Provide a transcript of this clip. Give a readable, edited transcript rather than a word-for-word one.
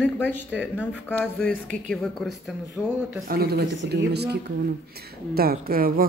Бачите, нам вказує, скільки використано золота, скільки А ну давайте подивимось, срібла. Скільки воно. Так,